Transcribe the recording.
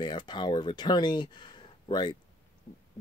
They have power of attorney, right?